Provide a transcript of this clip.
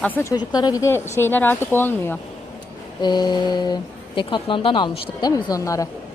Aslında çocuklara bir de şeyler artık olmuyor. Decathlon'dan almıştık değil mi biz onları?